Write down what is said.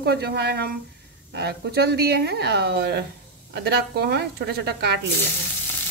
को जो है हम कुचल दिए हैं और अदरक को हम छोटा छोटा काट लिए हैं।